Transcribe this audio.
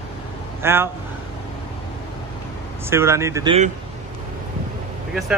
Out, see what I need to do. I guess that.